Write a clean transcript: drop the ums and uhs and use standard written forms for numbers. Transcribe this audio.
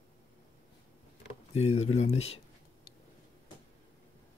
Nee, das will er nicht.